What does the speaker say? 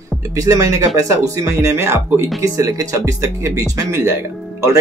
जो पिछले महीने का पैसा उसी महीने में आपको 21 से लेकर 26 तक के बीच में मिल जाएगा।